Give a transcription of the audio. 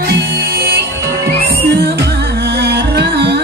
Semarang.